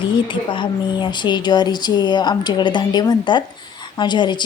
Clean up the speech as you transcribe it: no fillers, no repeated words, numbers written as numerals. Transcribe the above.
इथे पहा, मी असे ज्वारीचे, आमच्याकडे धांडे म्हणतात, ज्वारीचे.